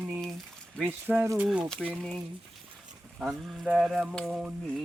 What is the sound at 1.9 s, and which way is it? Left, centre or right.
Mantra, centre.